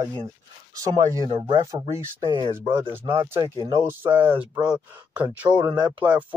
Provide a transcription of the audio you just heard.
Somebody in the referee stands, bro, that's not taking no sides, bro, controlling that platform.